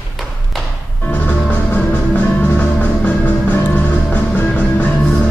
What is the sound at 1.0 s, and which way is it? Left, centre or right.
Music, centre.